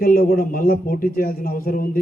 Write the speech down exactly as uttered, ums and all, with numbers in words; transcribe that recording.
ఎన్నికల్లో కూడా మళ్ళా పోటీ చేయాల్సిన అవసరం ఉంది.